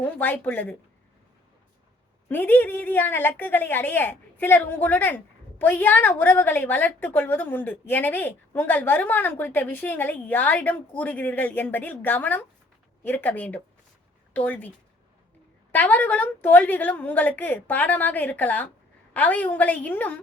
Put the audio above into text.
வாய்ப்புள்ளது. நிதி ரீதியான இலக்குகளை அடைய சிலர் உங்களுடன் பொய்யான உறவுகளை வளர்த்து கொள்வதும் உண்டு. எனவே உங்கள் வருமானம் குறித்த விஷயங்களை யாரிடம் கூறுகிறீர்கள் என்பதில் கவனம் இருக்க வேண்டும். தோல்வி. தவறுகளும் தோல்விகளும் உங்களுக்கு பாடமாக இருக்கலாம். அவை உங்களை இன்னும்